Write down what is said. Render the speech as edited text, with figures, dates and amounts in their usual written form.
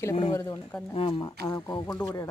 கீழே கூட வருது ஒன்று கண்ணு. ஆமாம், அதை கொண்டு ஒரு இடம்.